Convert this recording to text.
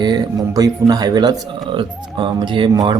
हे मुंबई पुणा हायवेलाच म्हणजे हे महड.